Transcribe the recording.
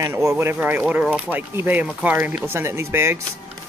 Or whatever I order off like eBay or Mercari, and people send it in these bags.